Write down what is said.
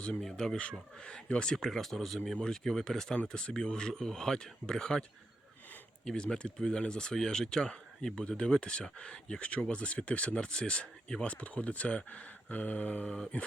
Розумію, да ви що? Я вас всіх прекрасно розумію. Може, тільки ви перестанете собі лгать, брехать і візьмете відповідальність за своє життя і будете дивитися, якщо у вас засвітився нарцис і вас підходить це.